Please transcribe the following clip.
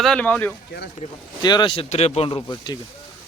झाले माऊली हो? 1353 रुपये. ठीक आहे.